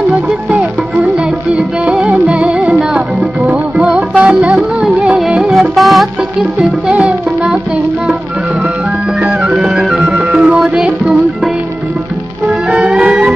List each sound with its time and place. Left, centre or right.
1.1 s music: centre
6.9 s music: centre
9.2 s music: centre
10.6 s music: centre
12.6 s music: centre